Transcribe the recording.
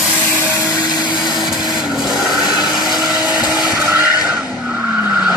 (no speech)